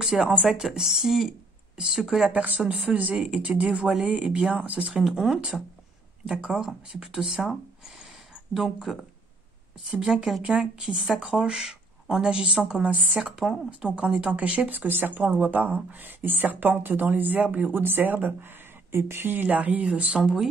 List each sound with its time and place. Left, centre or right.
0.0 s speech: centre
3.3 s speech: right
4.9 s speech: centre
8.5 s speech: centre; by 17.7 s right
17.7 s speech: right
19.3 s speech: right